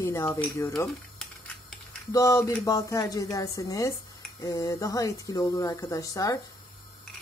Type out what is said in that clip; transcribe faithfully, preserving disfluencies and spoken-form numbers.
İlave ediyorum. Doğal bir bal tercih ederseniz daha etkili olur arkadaşlar.